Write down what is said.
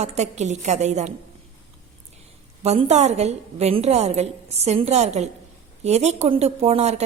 கிளி கதைதான். வந்தார்கள், வென்றார்கள், சென்றார்கள். எதை கொண்டு போனார்கள்?